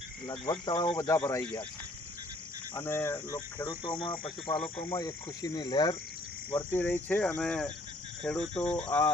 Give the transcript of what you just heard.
લગભગ તળાવો બધા ભરાઈ ગયા છે અને ખેડૂતોમાં, પશુપાલકોમાં એક ખુશીની લહેર વર્તી રહી છે અને ખેડૂતો આ.